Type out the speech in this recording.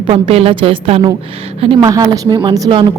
పంపేలా చేస్తాను అని మహాలక్ష్మి మనసులో.